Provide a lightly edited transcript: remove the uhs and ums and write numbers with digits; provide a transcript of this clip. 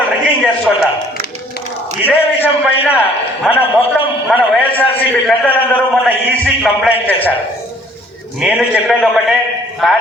Rigging చేసుకున్నారు. ఇదే విషయం పైన మన మొత్తం మన వైఎస్ఆర్సీపీ పెద్దలందరూ మొన్న ఈసీ కంప్లైంట్ చేశారు. నేను చెప్పేది ఒకటే.